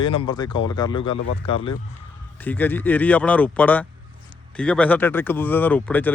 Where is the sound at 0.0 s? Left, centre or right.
Centre.